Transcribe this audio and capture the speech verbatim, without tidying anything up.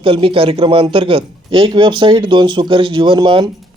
कलमी कार्यक्रमाअंतर्गत एक वेबसाईट, दोन सुकर जीवनमान.